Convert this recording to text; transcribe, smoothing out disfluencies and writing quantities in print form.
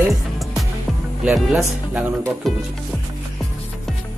গ্ল্যাডুলাস লাগানোর পক্ষে উপযুক্ত।